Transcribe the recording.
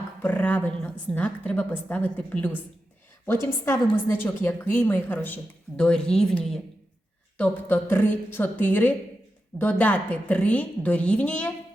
Правильно, знак треба поставити плюс. Потім ставимо значок, який, мої хороші, дорівнює. Тобто 3, 4 додати 3 дорівнює.